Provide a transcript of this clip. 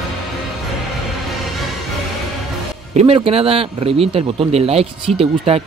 Primero que nada, revienta el botón de like si te gusta.